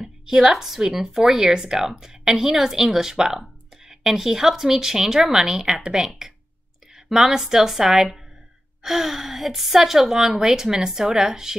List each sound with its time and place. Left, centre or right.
0.5 s a woman's voice: centre